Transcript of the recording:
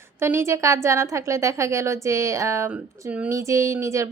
তো নিজে কাজ জানা থাকলে দেখা গেল যে নিজেই নিজের।